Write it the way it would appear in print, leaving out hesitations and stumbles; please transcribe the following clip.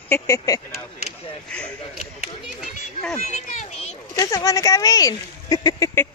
He doesn't want to go in.